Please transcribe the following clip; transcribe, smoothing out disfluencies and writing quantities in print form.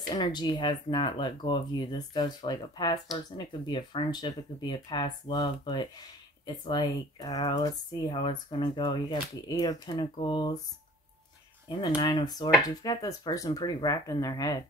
This energy has not let go of you. This does feel like a past person. It could be a friendship. It could be a past love, but it's like, let's see how it's going to go. You got the Eight of Pentacles and the Nine of Swords. You've got this person pretty wrapped in their head.